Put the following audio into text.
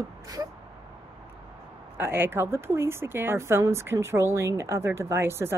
I called the police again. Our phones controlling other devices,